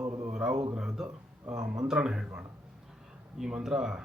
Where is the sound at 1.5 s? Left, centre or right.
Right.